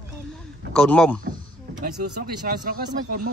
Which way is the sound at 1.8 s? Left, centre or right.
Right.